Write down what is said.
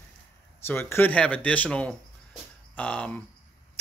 So it could have additional